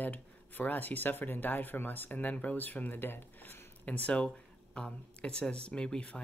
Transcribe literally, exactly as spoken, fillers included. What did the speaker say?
For us. He suffered and died from us and then rose from the dead. And so um, it says, may we find